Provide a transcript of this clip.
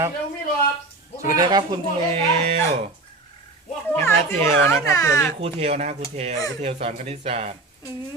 สวัสดีครับคุณเทล แม่ค้าเทลนะครับเทลนี่ครูเทลนะครูเทลครูเทลสอนคณิตศาสตร์